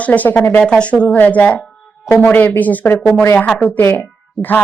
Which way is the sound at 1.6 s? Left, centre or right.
Centre.